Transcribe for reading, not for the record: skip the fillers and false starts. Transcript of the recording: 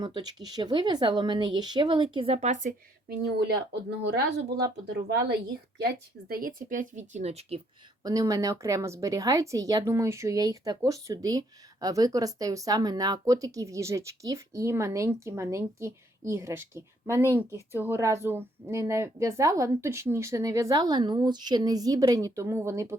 Моточки ще вив'язала, у мене є ще великі запаси. Мені Оля одного разу була, подарувала їх 5, здається, 5 відтіночків. Вони в мене окремо зберігаються, і я думаю, що я їх також сюди використаю саме на котиків, їжачків і маленькі-маленькі іграшки. Маленьких цього разу не нав'язала, ну, точніше не в'язала, ну ще не зібрані, тому вони поки